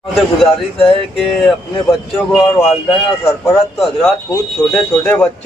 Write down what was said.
से गुजारिश है कि अपने बच्चों को और वालिदैन और सरपरस्त हजरात खुद छोटे छोटे बच्चों।